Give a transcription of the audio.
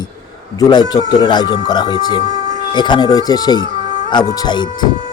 জুলাই চত্বরের আয়োজন করা হয়েছে। এখানে রয়েছে সেই আবু সাঈদ।